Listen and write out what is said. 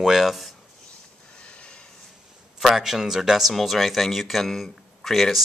With fractions or decimals or anything, you can create it.